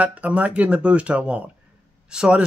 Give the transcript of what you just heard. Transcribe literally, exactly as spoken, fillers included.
I'm not getting the boost I want. So I